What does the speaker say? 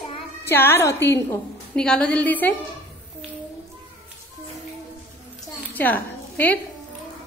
4 और 3 को निकालो जल्दी से। 4, फिर।